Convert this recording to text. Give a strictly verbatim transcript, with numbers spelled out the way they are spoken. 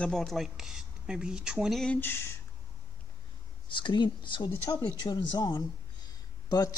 About like maybe twenty inch screen. So the tablet turns on, but